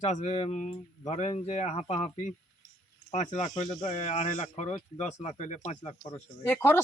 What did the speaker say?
চাষ ধরেন যে হাঁপাহাঁপি 5 লাখ হইলে 2.5 লাখ খরচ, 10 লাখ হইলে 5 লাখ খরচ হবে। এই খরচ।